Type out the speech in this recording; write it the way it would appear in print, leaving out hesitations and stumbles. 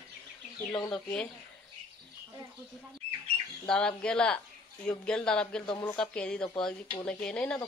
Silong dopiyé. Darap gela, yubgel darap gel domílo kapé kedi dopodakji kune kene na.